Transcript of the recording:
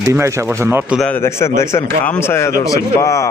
ডিমে এসে পড়ছে, নর তো দেখা যায়, দেখছেন দেখছেন খাম ছায়া ধরছে বা।